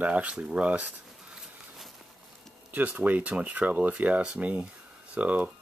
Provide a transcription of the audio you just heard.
To actually rust. Just way too much trouble if you ask me. So.